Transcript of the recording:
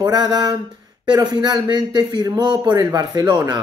Temporada, pero finalmente firmó por el Barcelona.